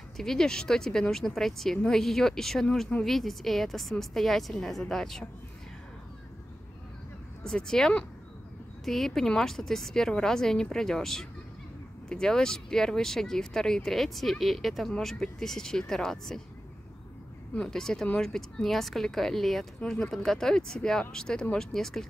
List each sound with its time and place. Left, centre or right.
0.2 s speech: centre
7.4 s speech: centre
17.6 s speech: centre
19.8 s speech: centre